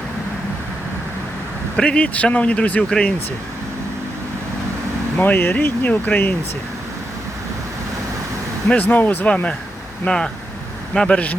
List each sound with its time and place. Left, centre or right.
1.7 s speech: centre
5.1 s speech: left
8.7 s speech: left